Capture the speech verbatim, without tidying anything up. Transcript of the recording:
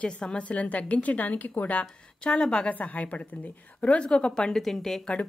సమస్యలను తగ్గించడానికి కూడా చాలా బాగా సహాయపడుతుంది. రోజుకొక పండు తింటే కడుపు